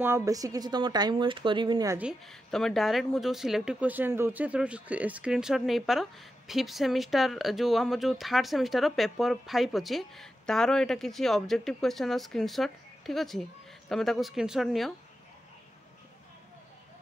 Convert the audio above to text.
ଆଉ ବେଶୀ କିଛି ତୁମ ଟାଇମ୍ ୱେଷ୍ଟ କରିବିନି ଆଜି। ତୁମେ ଡାଇରେକ୍ଟ ମୁଁ ଯେଉଁ ସିଲେକ୍ଟିଭ୍ କ୍ୱେଶ୍ଚନ୍ ଦେଉଛି, ସେଥିରୁ ସ୍କ୍ରିନସଟ୍ ନେଇପାର। ଫିଫ୍ଥ ସେମିଷ୍ଟାର ଯେଉଁ ଆମର ଯେଉଁ third semester paper 5 ଅଛି, ତାର ଏଇଟା କିଛି ଅବଜେକ୍ଟିଭ୍ କ୍ୱେଶ୍ଚନ୍ର ସ୍କ୍ରିନସଟ୍, ଠିକ୍ ଅଛି? ତୁମେ ତାକୁ ସ୍କ୍ରିନସଟ୍ ନିଅ।